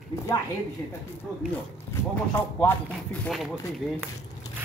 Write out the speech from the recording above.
Medi a rede, gente, aqui todinho, ó. Vou mostrar o quadro como ficou pra vocês verem.